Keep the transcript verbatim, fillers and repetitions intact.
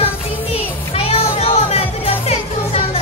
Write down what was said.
经历，还有跟我们这个赞助商的。